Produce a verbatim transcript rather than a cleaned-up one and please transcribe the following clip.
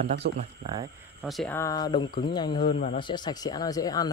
Tác dụng này. Đấy, nó sẽ đông cứng nhanh hơn và nó sẽ sạch sẽ, nó dễ ăn.